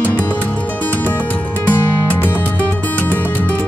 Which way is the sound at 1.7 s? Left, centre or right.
Left.